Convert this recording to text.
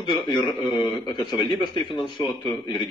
Ir kad savivaldybės tai finansuotų ir.